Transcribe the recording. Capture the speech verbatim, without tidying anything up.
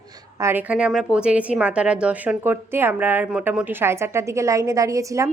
আর এখানে আমরা পৌঁছে গেছি মা তারার দর্শন করতে। আমরা মোটামুটি সাড়ে চারটার দিকে লাইনে দাঁড়িয়েছিলাম।